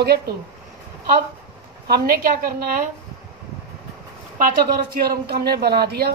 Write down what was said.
हो गया 2। अब हमने क्या करना है, पाइथागोरस थ्योरम का हमने बना दिया।